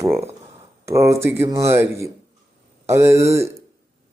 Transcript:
പ്രവർത്തിക്കുന്നതായിരിക്കും. അതായത്.